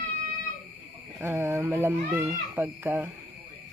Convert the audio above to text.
Malambing pagka.